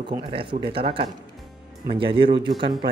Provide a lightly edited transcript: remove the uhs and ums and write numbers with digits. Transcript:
Mendukung RSUD Tarakan menjadi rujukan.